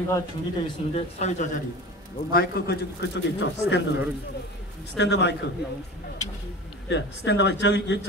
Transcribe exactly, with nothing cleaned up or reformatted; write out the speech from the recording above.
가 준비되어 있는데 사회자 자리 마이크 그, 그쪽에 있죠. 스탠드 스탠드 마이크. 예, 스탠드 마이크 저기.